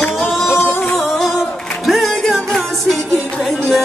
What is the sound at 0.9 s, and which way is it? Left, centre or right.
Music, centre.